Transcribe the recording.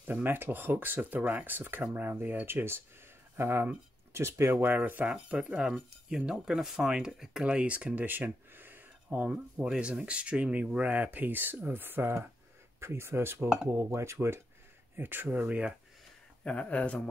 The metal hooks of the racks have come round the edges. Just be aware of that, but you're not going to find a glaze condition on what is an extremely rare piece of pre-First World War Wedgwood Etruria earthenware.